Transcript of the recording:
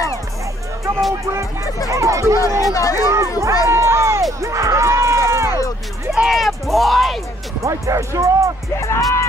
Come on, Britt. Yeah, boy! Right there, Sherrod. Get up!